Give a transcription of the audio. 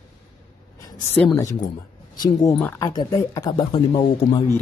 Same naChingoma. Chingoma akadai akabatwa nemaoko maviri.